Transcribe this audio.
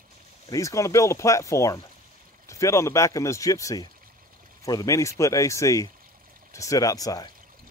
And he's going to build a platform to fit on the back of Miss Gypsy for the mini split AC to sit outside.